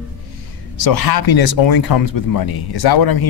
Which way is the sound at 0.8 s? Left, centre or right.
Left.